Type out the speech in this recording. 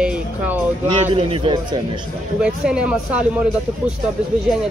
I kao Nije bilo ni WC ništa. U WC nema sali, moraju da te puste obezbeđenje.